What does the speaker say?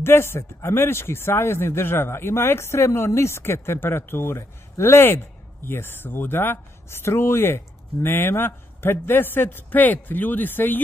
10 američkih saveznih država ima ekstremno niske temperature. Led je svuda, struje nema, 55 ljudi se